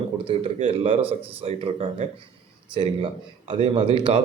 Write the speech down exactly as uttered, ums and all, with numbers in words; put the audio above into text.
கொடுத்துக்கிட்டு இருக்கேன். எல்லோரும் சக்ஸஸ் ஆகிட்டு இருக்காங்க, சரிங்களா? அதே மாதிரி கா.